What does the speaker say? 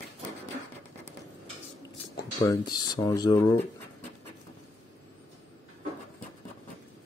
Pourquoi pas un petit 100 €.